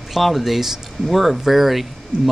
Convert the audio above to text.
Plotidae were very